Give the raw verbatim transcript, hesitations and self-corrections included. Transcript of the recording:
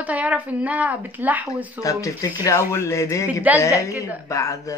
هيعرف انها بتلحوس و... طب تفتكري أول هديه جبتها لي كده؟ بعد.